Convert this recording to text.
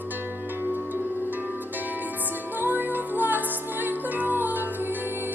І ціною власної крові.